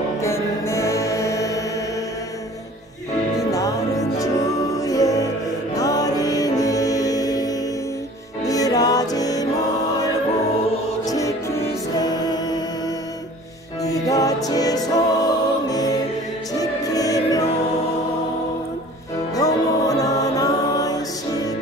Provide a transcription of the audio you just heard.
없겠네. 이날은 주의 날이니 일하지 말고 지키세. 이같이 성일 지키면 영원한 안식.